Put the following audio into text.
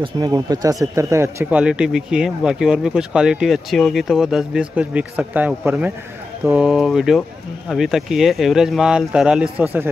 उसमें 49-70 तक अच्छी क्वालिटी बिकी है। बाकी और भी कुछ क्वालिटी अच्छी होगी तो वो 10-20 कुछ बिक सकता है ऊपर में। तो वीडियो अभी तक की ये एवरेज माल 4300 से।